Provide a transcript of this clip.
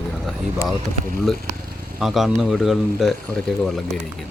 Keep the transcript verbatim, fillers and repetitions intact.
ഈ ഭാഗത്ത് ഫുള്ള് ആ കാണുന്ന വീടുകളുടെ അവിടേക്കൊക്കെ വെള്ളം കയറിയിരിക്കുകയാണ്.